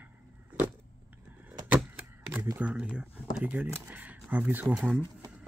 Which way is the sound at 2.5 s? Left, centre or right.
Centre.